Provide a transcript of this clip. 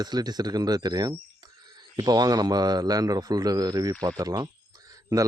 Facilities இருக்குன்றது தெரியும். இப்போ வாங்க, நம்ம லேண்டோட ஃபுல் ரிவ்யூ பார்த்துடலாம். இந்த.